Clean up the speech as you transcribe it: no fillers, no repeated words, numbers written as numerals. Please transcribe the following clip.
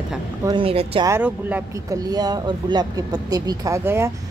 था और मेरा चारों गुलाब की कलियां और गुलाब के पत्ते भी खा गया।